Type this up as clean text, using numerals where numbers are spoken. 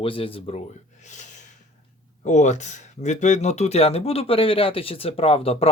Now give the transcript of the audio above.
Возять зброю. От, відповідно, тут я не буду перевіряти, чи це правда.